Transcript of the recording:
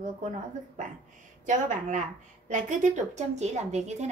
Cô nói với các bạn, cho các bạn làm là cứ tiếp tục chăm chỉ làm việc như thế này.